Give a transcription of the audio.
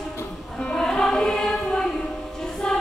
I'm right out here for you. Just let